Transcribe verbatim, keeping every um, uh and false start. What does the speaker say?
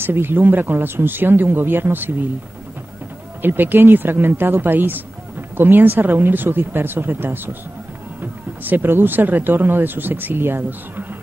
Se vislumbra con la asunción de un gobierno civil. El pequeño y fragmentado país comienza a reunir sus dispersos retazos. Se produce el retorno de sus exiliados.